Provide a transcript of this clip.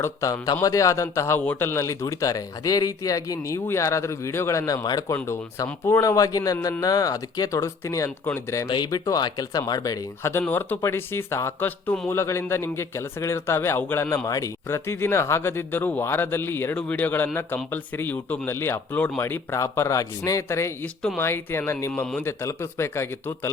ಮಾಡುತ್ತಾ ತಮ್ಮದೇ ಆದಂತಹ ಹೋಟೆಲ್ ನಲ್ಲಿ ದುಡಿತಾರೆ. ಅದೇ ರೀತಿಯಾಗಿ ನೀವು ಯಾರಾದರೂ ವಿಡಿಯೋಗಳನ್ನ ಮಾಡಿಕೊಂಡು ಸಂಪೂರ್ಣವಾಗಿ ನನ್ನನ್ನ ಅದಕ್ಕೆ ತೊಡಗಿಸ್ತೀನಿ ಅಂದ್ಕೊಂಡಿದ್ರೆ ದಯವಿಟ್ಟು ಆ ಕೆಲಸ ಮಾಡಬೇಡಿ. ಅದನ್ನು ಹೊರತುಪಡಿಸಿ ಸಾಕಷ್ಟು ಮೂಲಗಳಿಂದ ನಿಮ್ಗೆ ಕೆಲಸಗಳಿರ್ತಾವೆ, ಅವುಗಳನ್ನ ಮಾಡಿ. ಪ್ರತಿದಿನ ಆಗದಿದ್ದರೂ ವಾರದಲ್ಲಿ 2 ವಿಡಿಯೋಗಳನ್ನ ಕಂಪಲ್ಸರಿ ಯೂಟ್ಯೂಬ್ ನಲ್ಲಿ ಅಪ್ಲೋಡ್ ಮಾಡಿ ಪ್ರಾಪರ್ ಆಗಿ. ಸ್ನೇಹಿತರೆ, ಇಷ್ಟು ಮಾಹಿತಿಯನ್ನ ನಿಮ್ಮ ಮುಂದೆ ತಲುಪಿಸಬೇಕಾಗಿತ್ತು.